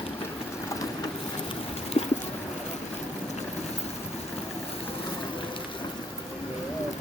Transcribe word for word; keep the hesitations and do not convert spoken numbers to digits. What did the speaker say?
(no speech)